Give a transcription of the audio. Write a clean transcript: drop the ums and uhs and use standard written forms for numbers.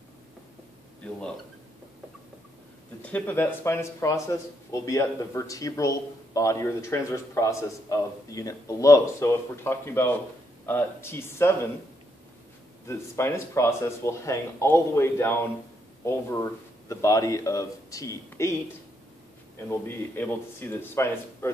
below. The tip of that spinous process will be at the vertebral body or the transverse process of the unit below. So if we're talking about T7, the spinous process will hang all the way down over the body of T8, and we'll be able to see the spinous or